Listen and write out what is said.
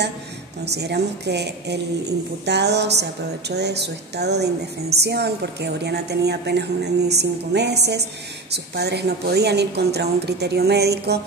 Consideramos que el imputado se aprovechó de su estado de indefensión porque Oriana tenía apenas 1 año y 5 meses, sus padres no podían ir contra un criterio médico.